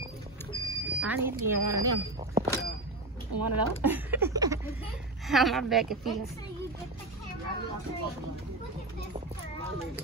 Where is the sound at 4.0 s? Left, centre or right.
Centre.